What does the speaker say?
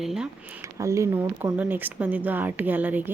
ಅಲ್ಲಿ ನೋಡಿಕೊಂಡು ನೆಕ್ಸ್ಟ್ ಬಂದಿದ್ದು ಆರ್ಟ್ ಗ್ಯಾಲರಿಗೆ.